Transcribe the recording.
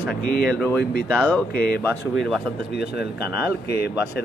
Aquí el nuevo invitado que va a subir bastantes vídeos en el canal, que va a ser